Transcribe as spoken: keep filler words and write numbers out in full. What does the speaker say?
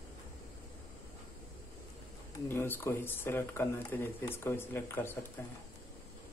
News को ही select करना है तो जैसे इसको भी सिलेक्ट कर सकते हैं।